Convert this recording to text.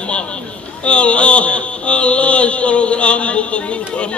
अल्लाह अल्लाह इस प्रोग्राम को कबूल फरमा।